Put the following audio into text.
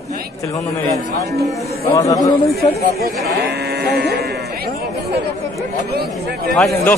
Telefon nomeringizni. Bozorda. Ayting.